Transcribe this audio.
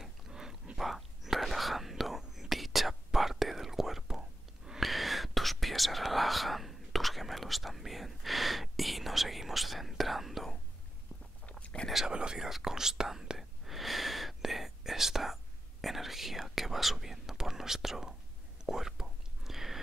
Va relajando dicha parte del cuerpo. Tus pies se relajan, tus gemelos también, y nos seguimos centrando en esa velocidad constante de esta energía que va subiendo por nuestro cuerpo.